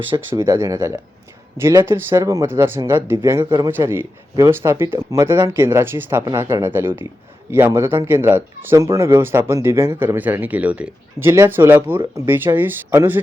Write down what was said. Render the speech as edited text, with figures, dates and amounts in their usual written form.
आवश्यक सुविधा देण्यात आल्या. जिल्ह्यातील सर्व मतदारसंघात दिव्यांग कर्मचारी व्यवस्थापित मतदान केंद्राची स्थापना करण्यात आली होती. या मतदान केंद्रात संपूर्ण व्यवस्थापन दिव्यांग कर्मचाऱ्यांनी केले होते. जिल्ह्यात सोलापूर 42 अनुसूचित.